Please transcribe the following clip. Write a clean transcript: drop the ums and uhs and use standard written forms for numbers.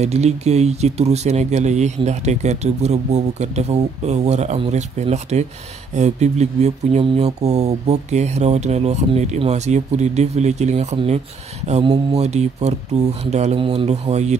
Di liggéey ci turu sénégalais yi, ndaxte kat bërëb boobu kat dafa war a am respect, ndaxte public bi yëpp ñoom ñoo ko bokkee, rawatina loo xam ne it image yëpp di défilé ci li nga xam ne moom moo di partout dans le monde. Waaye.